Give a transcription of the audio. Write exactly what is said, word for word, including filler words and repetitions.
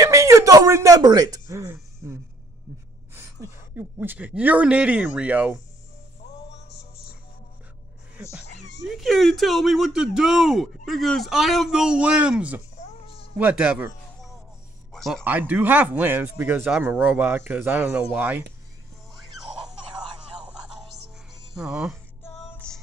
You mean you don't remember it? You're an idiot, Rio. You can't tell me what to do because I have no limbs. Whatever. Well, I do have limbs because I'm a robot, because I don't know why. There are no others. Oh.